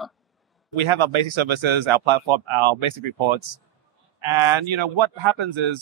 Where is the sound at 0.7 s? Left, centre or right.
Right.